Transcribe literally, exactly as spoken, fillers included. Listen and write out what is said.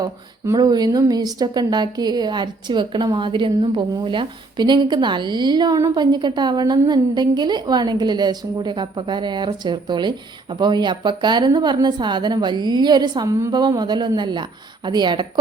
നമ്മൾ ഉഴുന്നും ഈസ്റ്റൊക്കെ ഉണ്ടാക്കി അരച്ച് വെക്കണ മാതിരി ഒന്നും പൊങ്ങൂല. പിന്നെ നിങ്ങൾക്ക് നല്ലോണം പഞ്ഞിക്കെട്ടാവണം എന്നുണ്ടെങ്കിൽ വേണമെങ്കിൽ ലേശം കൂടി അപ്പക്കാരം ഏറെ ചേർത്തോളി. അപ്പോൾ ഈ അപ്പക്കാരെന്ന് പറഞ്ഞ സാധനം വലിയൊരു സംഭവം മുതലൊന്നല്ല, അത് ഇടയ്ക്ക്.